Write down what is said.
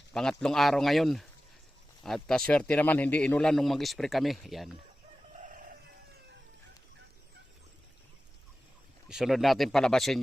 Pangatlong araw ngayon. At swerte naman hindi inulan nung mag-spray kami. Yan. Isunod natin palabasin.